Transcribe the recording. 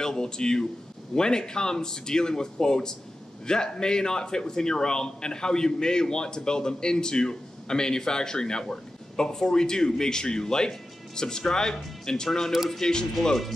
Available to you when it comes to dealing with quotes that may not fit within your realm and how you may want to build them into a manufacturing network. But before we do, make sure you like, subscribe, and turn on notifications below to